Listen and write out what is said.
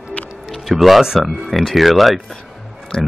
To blossom into your life.